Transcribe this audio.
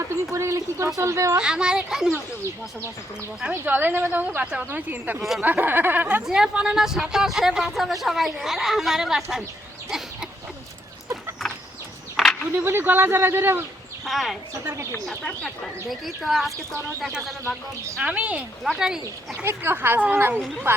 তুমি পড়ে গেলে কি করে চলবে? আমার এখানে তুমি বসো বসো, তুমি বসো। আমি জলে নেমে তোমাকে বাঁচাবো, তুমি চিন্তা করো না। যে পারে না সাঁতার সে বাঁচাবে সবাই। আরে আমারে বাঁচাবে। বুনি বুনি গলা জড়ায় ধরে হ্যাঁ, সাঁতার কাটি। সাঁতার কাটতাম। দেখি তো আজকে তোরও দেখা যাবে ভাগ্য। আমি লটারি। কেউ হাসবো না, আমি কিন্তু।